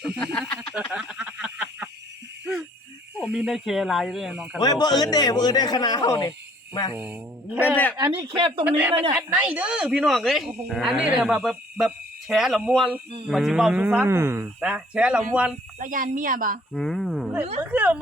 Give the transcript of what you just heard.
โอ้มีได้แชร์ไลน์ด้วยน้อง เฮ้ยบ่อื่นเด้บ่อื่นเด้คณะเฮานี่มา โอ้ แม่นแท้ อันนี้แค่ตรงนี้นะเนี่ย แอดไนเด้อพี่น้องเอ้ยอันนี้เนี่ยแบบแฉละมวนมาสิเว้าสู่ฟังนะแฉละมวน แล้วยานเมียบ่ อืม มันคือ